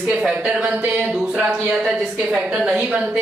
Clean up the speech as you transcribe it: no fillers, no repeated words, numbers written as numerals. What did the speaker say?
जिसके फैक्टर बनते हैं, दूसरा किया था जिसके फैक्टर नहीं बनते।